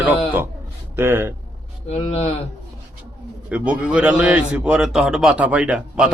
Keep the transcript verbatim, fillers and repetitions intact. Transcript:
রক্ত তে বকে করে লই আইছি, পরে তখন বাথা পাই না, বাথা।